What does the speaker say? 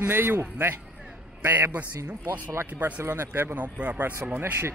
Meio, né? Peba assim. Não posso falar que Barcelona é peba, não. Barcelona é chique.